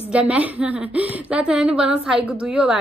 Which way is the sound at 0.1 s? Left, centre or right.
Centre.